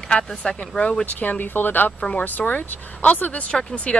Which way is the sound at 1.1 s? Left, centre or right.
Left.